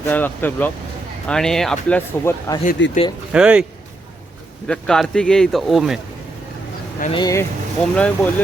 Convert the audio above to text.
करायला लागतं ब्लॉग. आणि आपल्यासोबत आहे तिथे, हे इथं कार्तिक आहे, इथं ओम आहे. आणि ओमला मी बोलले.